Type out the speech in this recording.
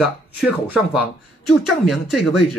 个缺口上方，就证明这个位置。